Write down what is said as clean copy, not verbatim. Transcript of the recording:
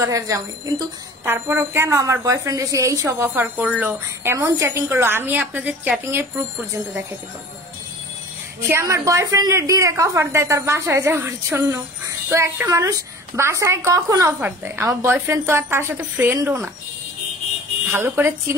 জামাই, কিন্তু তারপরও কেন আমার বয়ফ্রেন্ড এসে এই সব অফার করলো, এমন চ্যাটিং করলো? আমি আপনাদের চ্যাটিং এর প্রুফ পর্যন্ত দেখাইতে পারবো। সে আমার বয়ফ্রেন্ডের ডিরেক্ট অফার দেয় তার বাসায় যাওয়ার জন্য। তো একটা মানুষ বাসায় কখন অফার দেয়? আমার বয়ফ্রেন্ড তো আর তার সাথে ফ্রেন্ডও না, ভালো করে চিনি।